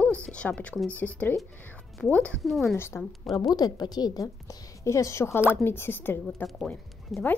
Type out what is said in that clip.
Шапочку медсестры. Пот, ну она же там работает, потеет, да? И сейчас еще халат медсестры вот такой. Давайте.